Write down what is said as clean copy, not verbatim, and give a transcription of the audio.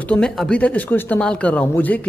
तो मैं अभी तक इसको इस्तेमाल कर रहा हूँ, मुझे।